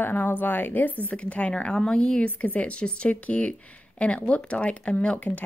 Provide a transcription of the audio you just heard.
And I was like, this is the container I'm going to use because it's just too cute. And it looked like a milk container.